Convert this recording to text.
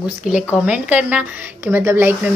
उसके लिए कमेंट करना कि मतलब लाइक मैं।